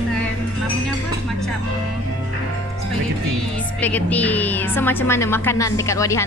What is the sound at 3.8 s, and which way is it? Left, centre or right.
A woman's voice, centre.